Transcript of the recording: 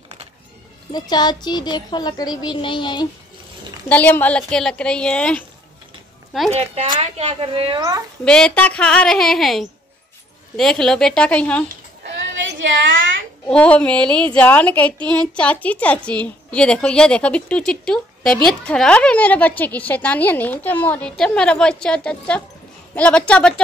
ले चाची देखो लकड़ी भी नहीं आई, दलिया अलग के लग रही है। नहीं? बेटा क्या कर रहे हो? बेटा खा रहे हैं, देख लो बेटा कहीं। हाँ मेरी जान, ओ मेरी जान कहती हैं चाची चाची। ये देखो, ये देखो बिट्टू चिट्टू, तबीयत खराब है मेरे बच्चे की, शैतानियाँ नहीं तो मोरी तो मेरा बच्चा चाचा मेरा बच्चा बच्चा।